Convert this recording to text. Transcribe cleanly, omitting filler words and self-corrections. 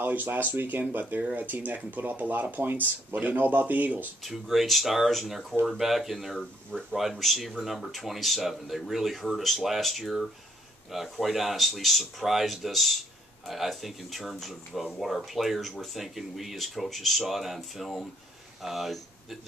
College last weekend, but they're a team that can put up a lot of points. What do you know about the Eagles? Two great stars in their quarterback and their wide receiver, number 27. They really hurt us last year. Quite honestly, surprised us, I think, in terms of what our players were thinking. We as coaches saw it on film.